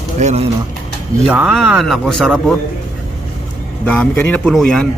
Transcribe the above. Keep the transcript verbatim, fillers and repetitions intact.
Ayan, ayan oh. Yan, ako sarap oh. Dami kanina puno yan.